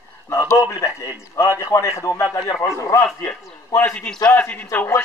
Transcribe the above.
نهضوا بالبحث العلمي. راه الاخوان يخدموا معاك غادي يرفعوا لك الراس ديالك. وأنا سيدي انت هو.